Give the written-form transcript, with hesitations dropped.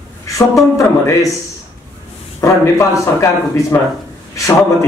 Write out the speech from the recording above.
स्वतन्त्र मधेस र नेपाल सरकारको बीचमा सहमति।